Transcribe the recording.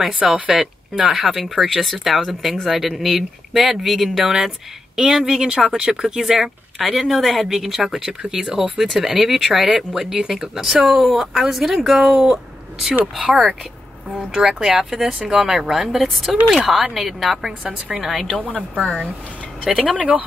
Myself at not having purchased 1,000 things that I didn't need. They had vegan donuts and vegan chocolate chip cookies there. I didn't know they had vegan chocolate chip cookies at Whole Foods. Have any of you tried it? What do you think of them? So I was gonna go to a park directly after this and go on my run, but it's still really hot and I did not bring sunscreen and I don't want to burn. So I think I'm gonna go